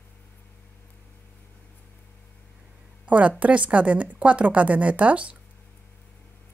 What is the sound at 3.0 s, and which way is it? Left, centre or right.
A woman's voice, right.